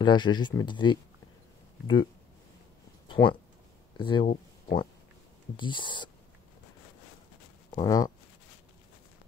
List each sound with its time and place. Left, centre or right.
0.0 s speech: centre
3.1 s a sound: centre
4.0 s speech: centre
7.7 s speech: centre